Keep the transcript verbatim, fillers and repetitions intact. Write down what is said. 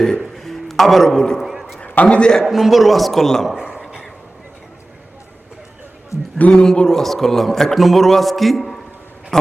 আবারও বলি, আমি যে এক নম্বর ওয়াজ করলাম, দুই নম্বর ওয়াজ করলাম, এক নম্বর ওয়াজ কি?